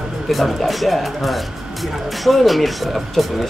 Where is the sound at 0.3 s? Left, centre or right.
Centre.